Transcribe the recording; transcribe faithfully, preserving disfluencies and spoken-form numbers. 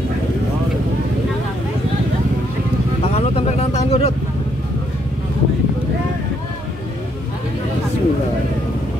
Tangan lu tempel nang tangan gue, Dut. Bismillah.